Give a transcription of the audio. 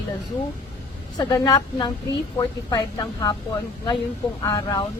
Zoo sa ganap ng 3:45 ng hapon ngayon pong araw.